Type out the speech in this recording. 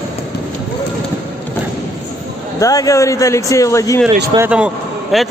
Да, говорит Алексей Владимирович, поэтому это.